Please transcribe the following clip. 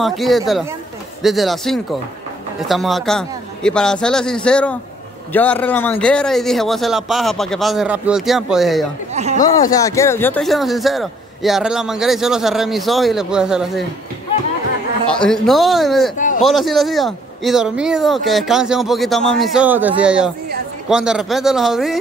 Aquí desde las 5 estamos acá. Y para serle sincero, yo agarré la manguera y dije, voy a hacer la paja para que pase rápido el tiempo, dije yo. No, o sea, yo estoy siendo sincero. Y agarré la manguera y solo cerré mis ojos y le pude hacer así. No, solo así le hacía. Y dormido, que descansen un poquito más mis ojos, decía yo. Cuando de repente los abrí,